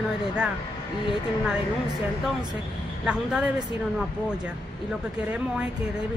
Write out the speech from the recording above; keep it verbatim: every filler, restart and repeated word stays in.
De edad y él tiene una denuncia, entonces la Junta de Vecinos no apoya y lo que queremos es que David